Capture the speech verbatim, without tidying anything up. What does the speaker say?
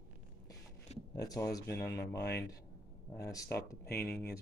That's all that's been on my mind. I stopped the painting. It's